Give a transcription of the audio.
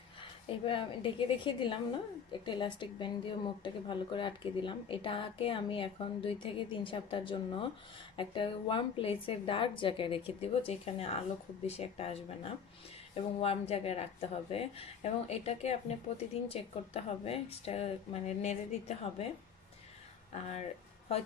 এবার আমি ঢেকে রেখে দিলাম না, একটা ইলাস্টিক ব্যান্ড দিয়ে মুখটাকে ভালো করে আটকে দিলাম। এটাকে আমি এখন 2 থেকে 3 সপ্তাহের জন্য একটা ওয়ার্ম প্লেসের ডার্ক জায়গায় রেখে দিব, যেখানে আলো খুব বেশি একটা আসবে না এবং ওয়ার্ম জায়গায় রাখতে হবে। এবং এটাকে আপনি প্রতিদিন চেক করতে হবে, মানে নেড়ে দিতে হবে। আর হয়তো।